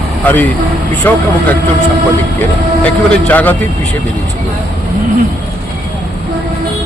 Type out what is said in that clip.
আর এই কৃষক এবং একজন সাংবাদিককে একেবারে জায়গাতেই পিষে মেরেছিল।